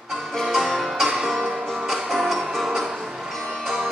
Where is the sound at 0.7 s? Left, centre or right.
Centre.